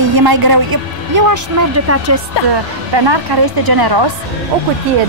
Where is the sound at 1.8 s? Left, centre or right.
Right.